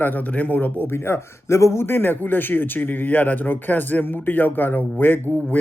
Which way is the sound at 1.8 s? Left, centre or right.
Left.